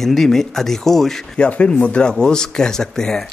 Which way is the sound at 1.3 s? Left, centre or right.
Left.